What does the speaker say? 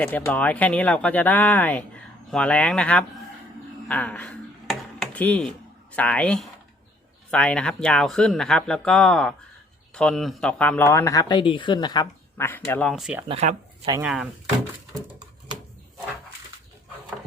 ร็จเรียบร้อย แค่นี้เราก็จะได้หัวแรงนะครับ ที่สาย ไฟนะครับ ยาวขึ้นนะครับ แล้วก็ ทนต่อความร้อนนะครับ ได้ดีขึ้นนะครับมาเดี๋ยวลองเสียบนะครับ ใช้งาน